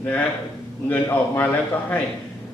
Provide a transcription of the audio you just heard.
นะเงินออกมาแล้วก็ให้